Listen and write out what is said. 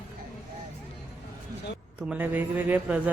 तुम्हाला वेगवेगळ्या प्रजाती.